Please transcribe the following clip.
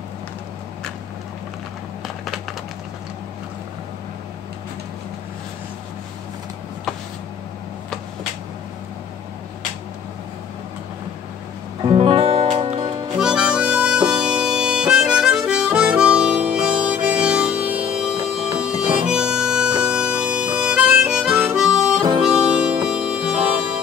(no speech)